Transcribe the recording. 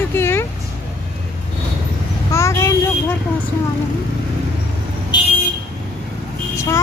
चुकी है, आ गए हम लोग घर पहुंचने वाले हैं।